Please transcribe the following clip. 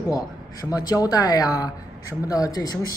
过什么胶带呀什么的这种。